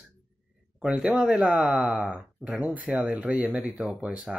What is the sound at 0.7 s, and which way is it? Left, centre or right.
Speech, centre.